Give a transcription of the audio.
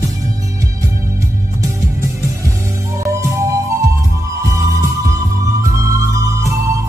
(no speech)